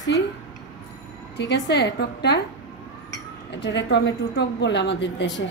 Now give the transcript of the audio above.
ঠিক আছে, টকটা, এটা টমেটো টক বলে আমাদের দেশে।